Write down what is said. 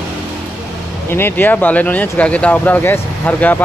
Ini dia balenonya juga kita obral guys. Harga